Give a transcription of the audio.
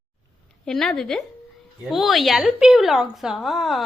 என்னது இது? ஓ, எல்பி விலாக்ஸா?